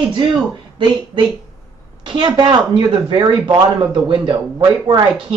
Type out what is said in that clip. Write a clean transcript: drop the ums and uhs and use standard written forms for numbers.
Do, they camp out near the very bottom of the window, right where I can't.